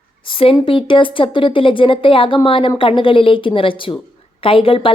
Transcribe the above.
Saint Peter's ചത്തുരത്തിലെ ജനത്തെ ആകമാനം കണ്ണുകളിലേക്ക് നിറച്ചു. കൈകൾ.